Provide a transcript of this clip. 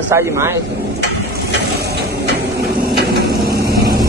Sai demais.